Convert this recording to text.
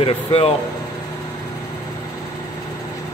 Bit of fill.